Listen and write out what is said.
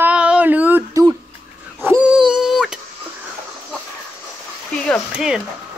Hoot! You got a pin.